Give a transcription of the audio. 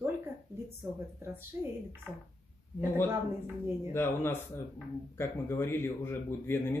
Только лицо в этот раз, шея и лицо. Это Ну вот, главное изменение. Да, у нас, как мы говорили, уже будет две номинации.